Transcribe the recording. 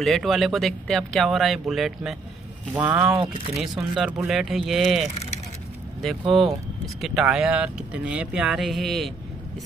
Bullet वाले को देखते हैं अब क्या हो रहा है बुलेट में। वाह कितनी सुंदर बुलेट है ये, देखो इसके टायर कितने प्यारे हैं।